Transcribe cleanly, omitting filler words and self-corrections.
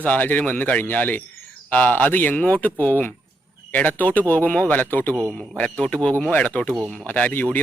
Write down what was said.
സാഹചര്യം വന്നു കഴിഞ്ഞാൽ അത് എങ്ങോട്ട് പോവും? ഇടത്തോട്ട് പോകുമോ വലത്തോട്ട് പോകുമോ? വലത്തോട്ട് പോകുമോ ഇടത്തോട്ട് പോകുമോ? അതായത് UDF.